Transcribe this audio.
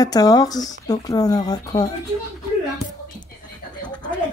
14. Donc là, on aura quoi?